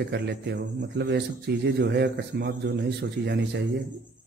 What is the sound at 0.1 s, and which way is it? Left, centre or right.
A man's voice, right.